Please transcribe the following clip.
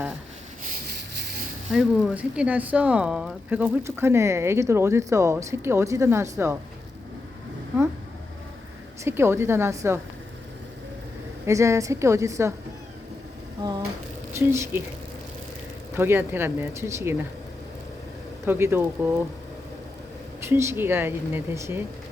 아이고, 새끼 났어. 배가 홀쭉하네. 애기들 어딨어? 새끼 어디다 놨어? 어? 새끼 어디다 놨어? 애자야, 새끼 어딨어? 춘식이. 덕이한테 갔네요. 춘식이는. 덕이도 오고 춘식이가 있네 대신.